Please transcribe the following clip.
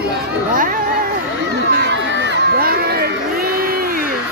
Bye! Barbie!